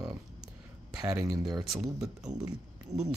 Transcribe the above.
padding in there. It's a little